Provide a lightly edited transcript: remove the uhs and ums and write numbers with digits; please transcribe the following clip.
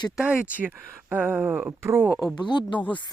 Читаючи про блудного.